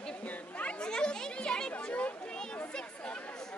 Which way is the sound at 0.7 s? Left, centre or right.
Left.